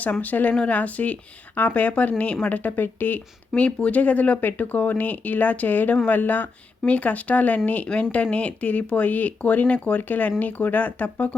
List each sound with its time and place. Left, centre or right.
0.0 s speech: left